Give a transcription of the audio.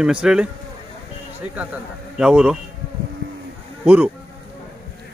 ನಿಮ್ಮ ಹೆಸರು ಹೇಳಿ? ಶ್ರೀಕಾಂತ್ ಅಂತ. ಯಾವ ಊರು? ಊರು?